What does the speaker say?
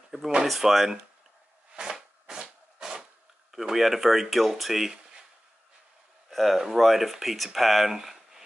Everyone is fine. But we had a very guilty ride of Peter Pan.